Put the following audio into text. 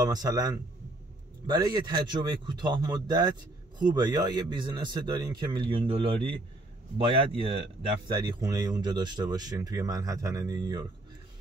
مثلا برای یه تجربه کوتاه مدت خوبه، یا یه business دارین که میلیون دلاری، باید یه دفتری خونه اونجا داشته باشین توی منهتن نیویورک.